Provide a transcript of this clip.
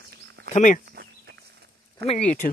Come here. Come here, you two.